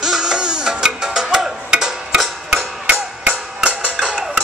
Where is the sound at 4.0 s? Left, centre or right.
Centre.